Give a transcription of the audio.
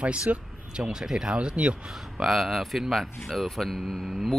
Phay xước, trông sẽ thể thao rất nhiều. Và phiên bản ở phần mui.